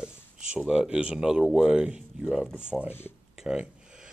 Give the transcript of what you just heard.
So that is another way you have to find it, okay?